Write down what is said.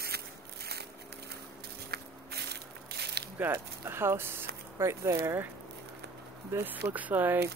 We've got a house right there. This looks like